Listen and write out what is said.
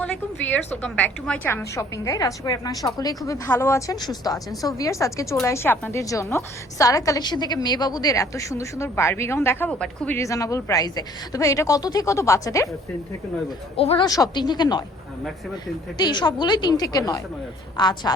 আলাইকুম viewers, welcome back to my channel Shopping Guide. আশা করি আপনারা সকলেই খুবই ভালো আছেন, সুস্থ আছেন। সো ভিউয়ার্স, আজকে চলে আসি আপনাদের জন্য সারা কালেকশন থেকে মেয়ে বাবুদের এত সুন্দর সুন্দর বারবি গাউন দেখাবো, বাট খুবই রিজনেবল প্রাইসে। তো ভাই, এটা কত থেকে কত বাচ্চাদের? 3 থেকে 9 বছর। ওভারঅল সব 3 থেকে 9? হ্যাঁ, ম্যাক্সিমাম 3 থেকে। সবগুলোই 3 থেকে 9। 9 আছে। আচ্ছা।